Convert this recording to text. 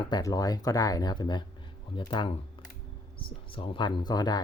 800 ก็ได้นะครับเห็นไหมผมจะตั้ง 2,000 ก็ได้